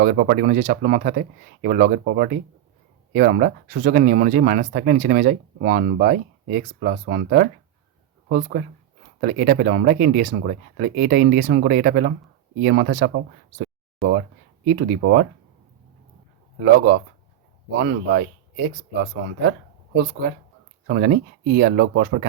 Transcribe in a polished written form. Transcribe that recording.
লগের প্রপার্টি অনুযায়ী চাপলো মাথাতে। এবার লগের প্রপার্টি, এবার আমরা সূচকের নিয়ম অনুযায়ী মাইনাস থাকলে নিচে নেমে যাই, one by x plus one তার হোল স্কোয়ার। তাহলে এটা পেলাম আমরা কি ইন্টিগ্রেশন করে। তাহলে এটা ইন্টিগ্রেশন করে এটা পেলাম, ই এর মাথায় চাপাও। So power e to the power log of one by x plus one তার হোল স্কোয়ার। আমরা জানি ই আর লগ পরস্পর।